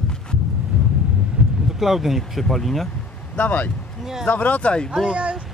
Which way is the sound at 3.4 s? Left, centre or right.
Left.